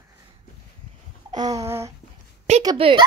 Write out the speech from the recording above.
Peekaboo.